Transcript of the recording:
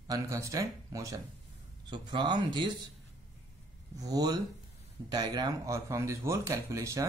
Unconstrained motion. So from this whole diagram or from this whole calculation,